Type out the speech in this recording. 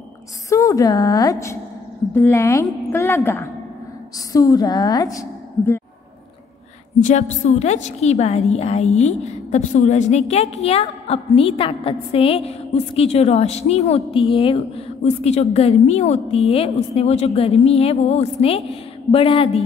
सूरज blank लगा। सूरज। जब सूरज की बारी आई तब सूरज ने क्या किया? अपनी ताकत से उसकी जो रोशनी होती है, उसकी जो गर्मी होती है, उसने वो जो गर्मी है वो उसने बढ़ा दी।